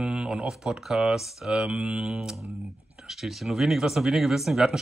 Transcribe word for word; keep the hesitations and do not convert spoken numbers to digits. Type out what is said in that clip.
On-Off-Podcast. Ähm, da steht hier nur wenige, was nur wenige wissen. Wir hatten